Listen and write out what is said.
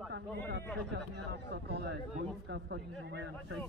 Minuta, trzecia zmiana w Sokole. Z boiska schodzi z numerem 6.